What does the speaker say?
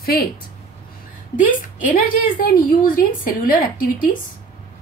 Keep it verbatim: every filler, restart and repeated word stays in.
This energy is then used in cellular activities.